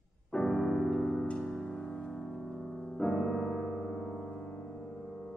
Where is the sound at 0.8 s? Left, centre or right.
Centre.